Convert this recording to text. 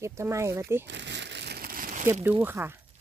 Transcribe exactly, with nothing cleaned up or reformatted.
เก็บทำไมวะติ เก็บดูค่ะ